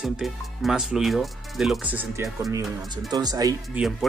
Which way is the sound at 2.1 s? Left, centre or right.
Right.